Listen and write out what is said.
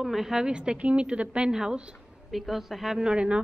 My hubby is taking me to the penthouse because I have not enough.